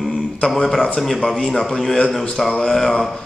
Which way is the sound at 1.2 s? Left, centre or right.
Centre.